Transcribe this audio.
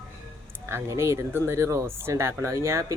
അങ്ങനെ ഇരുന്നൊരു റോസ്റ്റ് ഉണ്ടാക്കണം. അത് ഞാൻ.